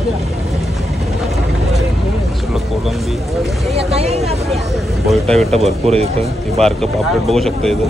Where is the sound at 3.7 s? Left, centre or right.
Right.